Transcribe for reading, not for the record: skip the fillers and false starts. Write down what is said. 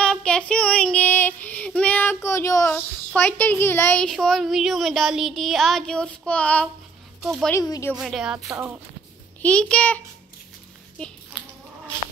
आप कैसे होंगे? मैं आपको जो फाइटर की लाई शॉर्ट वीडियो में डाली थी, आज उसको आपको बड़ी वीडियो में ले आता हूँ, ठीक है।